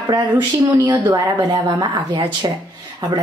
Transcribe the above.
આપણા ઋષિમુનિઓ દ્વારા બનાવવામાં આવ્યા છે. આપણા.